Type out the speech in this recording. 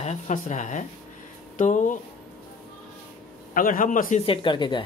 है, फंस रहा है, तो अगर हम मशीन सेट करके गए।